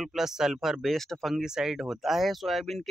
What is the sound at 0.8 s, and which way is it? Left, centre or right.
Speech, centre.